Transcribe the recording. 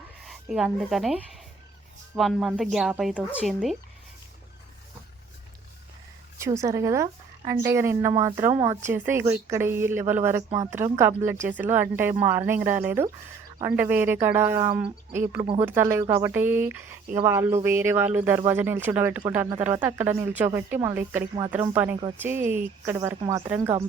ఇక అందుకనే 1 month gap అయితే వచ్చింది. చూసారు కదా. అంటే ఇక నిన్న మాత్రం వచ్చేసి ఇగో ఇక్కడ ఈ లెవెల్ వరకు మాత్రం కంప్లీట్ చేసేళ్ళు. అంటే మార్నింగ్ రాలేదు, అంటే వేరే కాడ ఇప్పుడు ముహూర్తాలు లేవు కాబట్టి ఇక వాళ్ళు వేరే వాళ్ళు దర్వాజా నిల్చుండబెట్టుకుంటారు అన్న తర్వాత అక్కడ నిల్చోబెట్టి మళ్ళీ ఇక్కడికి మాత్రం పనికి వచ్చి ఇక్కడి వరకు మాత్రం.